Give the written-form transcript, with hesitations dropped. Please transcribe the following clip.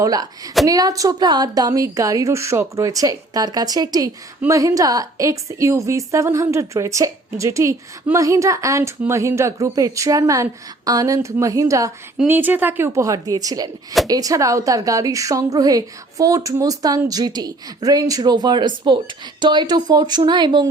নীরজ চোপড়া দামি গাড়িরও শখ রয়েছে। তার কাছে একটি মাহিন্দ্রা XUV 700 রয়েছে, যেটি মাহিন্দ্রা অ্যান্ড মাহিন্দ্রা গ্রুপের চেয়ারম্যান আনন্দ মাহিন্দ্রা নিজে তাকে উপহার দিয়েছিলেন। এছাড়াও তার গাড়ির সংগ্রহে Ford Mustang GT, Range Rover Sport, Toyota Fortuner এবং